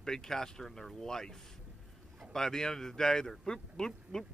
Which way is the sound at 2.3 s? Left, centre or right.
Centre.